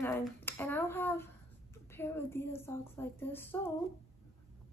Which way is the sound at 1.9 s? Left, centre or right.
Centre.